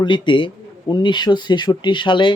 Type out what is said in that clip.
পল্লীতে 1966 সালে।